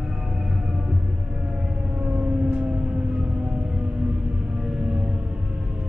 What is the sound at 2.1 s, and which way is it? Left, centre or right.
Siren, right.